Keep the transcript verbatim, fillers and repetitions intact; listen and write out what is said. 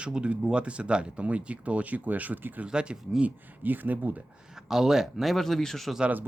Що буде відбуватися далі. Тому і ті, хто очікує швидких результатів, ні, їх не буде. Але найважливіше, що зараз.